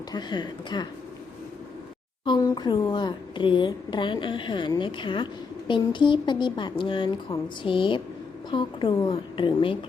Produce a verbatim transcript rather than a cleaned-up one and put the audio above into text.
ทหารค่ะ ห้องครัวหรือร้านอาหารนะคะ เป็นที่ปฏิบัติงานของเชฟ พ่อครัวหรือแม่